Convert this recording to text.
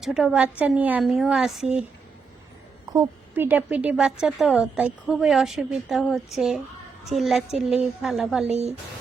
ছোট বাচ্চা নিয়ে আমিও আছি, খুব পিটাপিটি বাচ্চা তো, তাই খুবই অসুবিধা হচ্ছে, চিল্লাচিল্লি ফালাফালি।